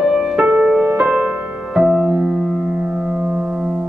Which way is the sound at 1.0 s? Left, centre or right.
Centre.